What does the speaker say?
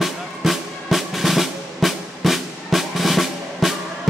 (no speech)